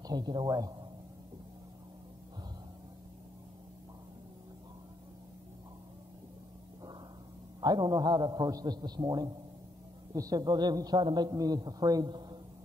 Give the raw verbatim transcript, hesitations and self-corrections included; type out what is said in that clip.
Take it away. I don't know how to approach this this morning. You said, Brother Dave, you trying to make me afraid.